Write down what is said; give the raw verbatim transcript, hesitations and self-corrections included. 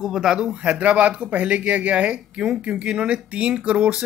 बता दूं, हैदराबाद को पहले किया गया है। क्यों? क्योंकि इन्होंने तीन करोड़ से।